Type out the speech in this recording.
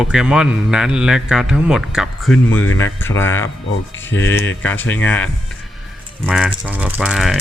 เกมอนนั้นและการ์ดทั้งหมดกลับขึ้นมือนะครับ โอเค การ์ดใช้งาน มาซองต่อไป